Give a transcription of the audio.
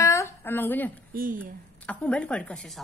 Emang gini. Iya. Aku balik kalau dikasih.